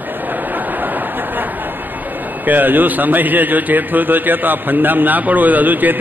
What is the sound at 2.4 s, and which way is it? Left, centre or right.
A man's voice, right.